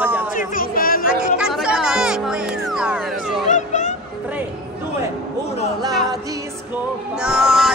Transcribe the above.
Ma che canzone è questa? Hai ragione. 3, 2, 1, la disco. No.